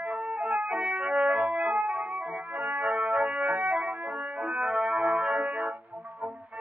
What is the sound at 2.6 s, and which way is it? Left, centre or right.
Music, right.